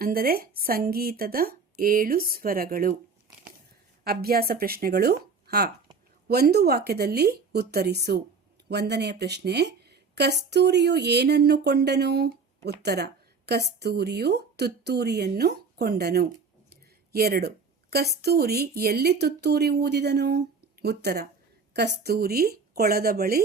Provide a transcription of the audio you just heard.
ಅಂದರೆ ಸಂಗೀತದ ಏಳು ಸ್ವರಗಳು. ಅಭ್ಯಾಸ ಪ್ರಶ್ನೆಗಳು. ಒಂದು ವಾಕ್ಯದಲ್ಲಿ ಉತ್ತರಿಸು. ಒಂದನೆಯ ಪ್ರಶ್ನೆ, ಕಸ್ತೂರಿಯು ಏನನ್ನು ಕೊಂಡನು? ಉತ್ತರ, ಕಸ್ತೂರಿಯು ತುತ್ತೂರಿಯನ್ನು ಕೊಂಡನು. ಎರಡು, ಕಸ್ತೂರಿ ಎಲ್ಲಿ ತುತ್ತೂರಿ ಊದಿದನು? ಉತ್ತರ, ಕಸ್ತೂರಿ ಕೊಳದ ಬಳಿ.